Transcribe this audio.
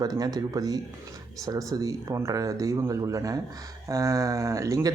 பார்த்திங்கன்னா திருப்பதி, சரஸ்வதி போன்ற தெய்வங்கள் உள்ளன. லிங்க.